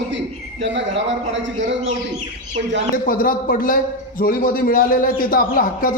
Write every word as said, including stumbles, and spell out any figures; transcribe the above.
होती, ज्यांना घराबाहेर पडायची गरज नव्हती, पण ज्यांनी पदरात पडलंय, झोळीमध्ये मिळालेलं आहे, ते तर आपलं हक्काचं.